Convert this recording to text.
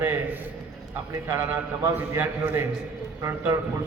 અને આપણી શાળાના તમામ વિદ્યાર્થીઓને ત્રણ ત્રણ ફૂલ.